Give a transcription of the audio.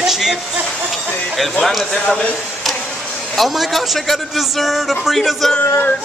Cheap. El flan es de también. Oh my gosh, I got a dessert, a free dessert.